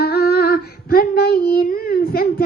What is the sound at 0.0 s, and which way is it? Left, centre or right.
Female singing, left.